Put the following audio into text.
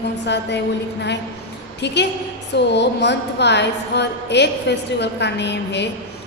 कौन सा आता है वो लिखना है, ठीक है। So month wise हर एक फेस्टिवल का नेम है।